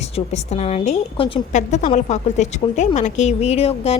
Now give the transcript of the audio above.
చూపిస్తున్నానండి. కొంచెం పెద్ద తమలపాకులు తెచ్చుకుంటే మనకి వీడియోకి కానీ.